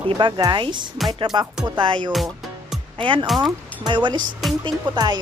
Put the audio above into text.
Diba guys? May trabaho po tayo. Ayan oh, may walis tingting po tayo.